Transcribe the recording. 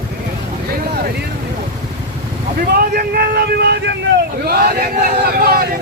അഭിവാദ്യങ്ങൾ, അഭിവാദ്യങ്ങൾ.